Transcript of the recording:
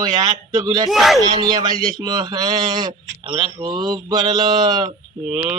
এতগুলো টাকা নিয়ে বাড়ি যাস। হ্যাঁ, আমরা খুব বড় লোক।